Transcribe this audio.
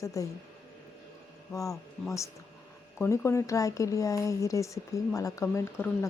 दही. वाव, मस्त. कोणी कोणी ट्राय केली आहे ही रेसिपी, मला कमेंट करून.